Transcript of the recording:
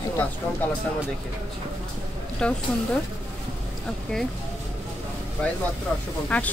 Last one কালারটা আমরা দেখিয়ে দিচ্ছি। এটাও সুন্দর। ওকে, প্রাইস মাত্র 850।